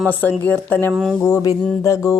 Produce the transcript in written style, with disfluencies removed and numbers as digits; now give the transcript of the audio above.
സങ്കീർത്തനം ഗോവിന്ദ.